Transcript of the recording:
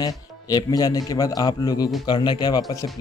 App में जाने के बाद आप लोगों को करना क्या है, वापस से।